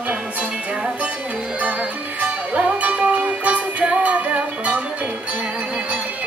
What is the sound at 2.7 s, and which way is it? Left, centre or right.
Music, right.